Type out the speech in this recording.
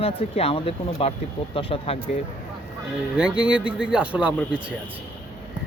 ম্যাচে কি আমাদের কোনো বাড়তি প্রত্যাশা থাকবে? র্যাঙ্কিংয়ের দিক থেকে আসলে আমরা পিছিয়ে আছি।